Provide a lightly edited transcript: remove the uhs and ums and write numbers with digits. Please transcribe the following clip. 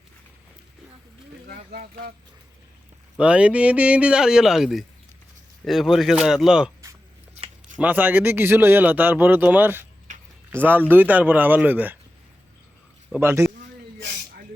না, ইদি ইদি ইদি দাঁড়িয়ে আগে দি, এই পরিষ্কার জায়গাত ল মাছ আগে দি কিছু লই এলো, তারপরে তোমার জাল দুই, তারপরে আবার লইবে ও বালতি।